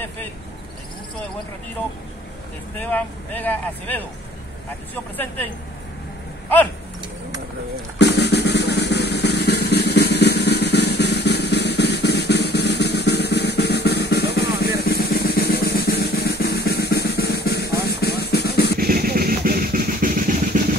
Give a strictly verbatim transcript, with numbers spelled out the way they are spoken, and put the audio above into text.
Jefe en uso de buen retiro, Esteban Vega Acevedo. Atención, presente. ¡Ar!